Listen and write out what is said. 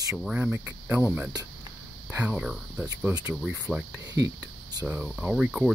Ceramic element powder that's supposed to reflect heat. So I'll record.